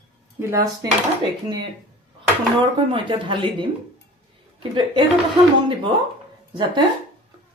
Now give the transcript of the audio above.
গিলাচ তিনিটাত এইখিনি সুন্দৰকৈ মই এতিয়া ঢালি দিম। কিন্তু এইটো কথা মন দিব যাতে।